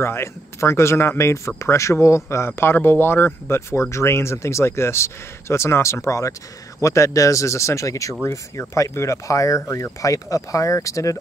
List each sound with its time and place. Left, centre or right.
0.0 s speech: left